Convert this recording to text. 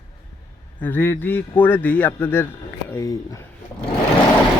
Ready করে দিই আপনাদের এই।